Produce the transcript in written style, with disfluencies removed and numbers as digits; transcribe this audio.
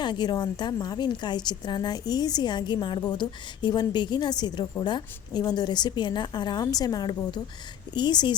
ಆಗಿರುವಂಥ ಮಾವಿನಕಾಯಿ ಚಿತ್ರಾನ್ನ ಈಸಿಯಾಗಿ ಮಾಡ್ಬೋದು. ಈವನ್ ಬಿಗಿನರ್ಸ್ ಇದ್ದರೂ ಕೂಡ ಈ ಒಂದು ರೆಸಿಪಿಯನ್ನು ಆರಾಮ್ಸೆ ಮಾಡ್ಬೋದು. ಈ.